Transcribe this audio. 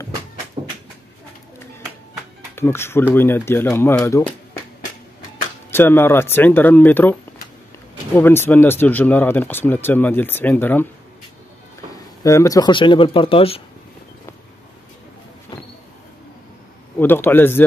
كما كتشوفوا اللوينات ديالها هما هادو. الثمن راه 90 درهم المترو، وبالنسبة للناس ديال الجملة راه غادي نقص من الثمن ديال 90 درهم. ما تبخلوش علينا بال partage وضغطوا على الزر.